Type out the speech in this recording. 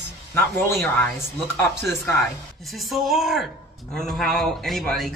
Not rolling your eyes, look up to the sky. This is so hard. I don't know how anybody